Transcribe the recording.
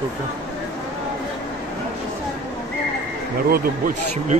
Только народу больше, чем людей.